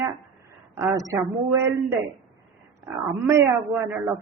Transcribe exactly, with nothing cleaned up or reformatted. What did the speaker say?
ശമൂവേലിന്റെ അമ്മയാകുവാനുള്ള.